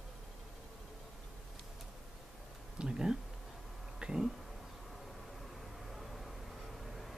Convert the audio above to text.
רגע, אוקיי.